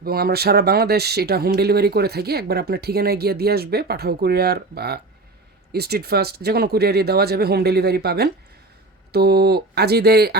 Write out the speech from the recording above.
এবং আমরা সারা বাংলাদেশ এটা হোম ডেলিভারি করে থাকি। একবার আপনার ঠিকানায় গিয়ে দিয়ে আসবে, পাঠাও কুরিয়ার বা স্টেড ফাস্ট যে কোনো কুরিয়ারই দেওয়া যাবে, হোম ডেলিভারি পাবেন। তো আজই।